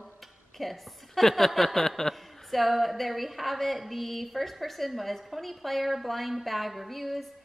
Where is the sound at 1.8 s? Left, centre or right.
Centre.